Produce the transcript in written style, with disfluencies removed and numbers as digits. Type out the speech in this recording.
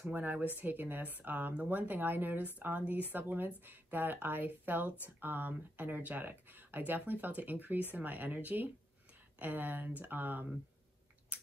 When I was taking this, the one thing I noticed on these supplements that I felt energetic. I definitely felt an increase in my energy, and